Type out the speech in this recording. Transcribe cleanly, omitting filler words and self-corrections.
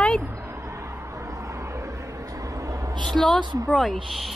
Schloss Broich.